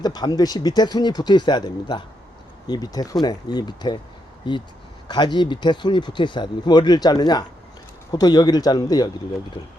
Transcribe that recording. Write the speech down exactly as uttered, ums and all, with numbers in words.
반드시 밑에 순이 붙어 있어야 됩니다. 이 밑에 순에, 이 밑에, 이 가지 밑에 순이 붙어 있어야 됩니다. 그럼 어디를 자르냐? 보통 여기를 자르면 돼, 여기를, 여기를.